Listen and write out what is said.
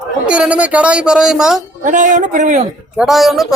குட்டி ரெண்டுமே கடாய் பறவைமா? கடாய் ஒன்று, பிறவை ஒன்று. கடாய் ஒன்று.